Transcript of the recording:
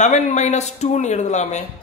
11 minus 2ன்னு எழுதலாமே.